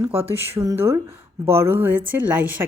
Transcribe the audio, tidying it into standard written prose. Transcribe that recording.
কত সুন্দর বড় হয়েছে লাই শাক।